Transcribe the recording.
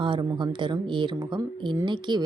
ஆறுமுகம் தரும் ஏறுமுகம். இன்னைக்கு.